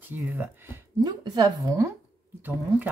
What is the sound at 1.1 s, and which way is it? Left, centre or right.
Speech, right.